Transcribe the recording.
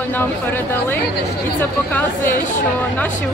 Нам передали, і це показує, що наші